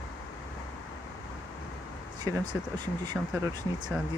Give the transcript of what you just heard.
780. rocznica.